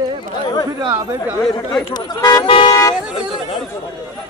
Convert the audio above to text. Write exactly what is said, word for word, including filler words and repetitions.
फिर।